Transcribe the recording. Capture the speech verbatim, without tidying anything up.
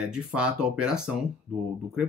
De fato, a operação do, do